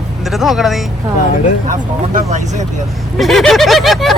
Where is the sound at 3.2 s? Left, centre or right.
Centre.